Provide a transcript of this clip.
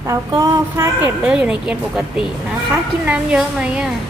แล้วก็ค่าเกล็ดเลือดอยู่ในเกณฑ์ปกตินะคะ กินน้ำเยอะไหมอ่ะ?